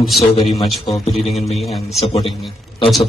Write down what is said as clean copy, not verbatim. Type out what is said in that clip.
So very much for believing in me and supporting me. Lots of